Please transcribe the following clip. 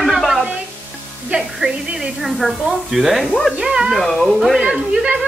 When they get crazy, they turn purple. Do they? What? Yeah. No way. Oh my gosh, you guys